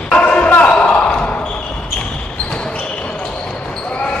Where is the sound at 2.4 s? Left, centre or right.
Centre.